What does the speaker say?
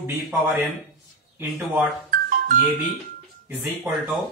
B power n into what? AB is equal to.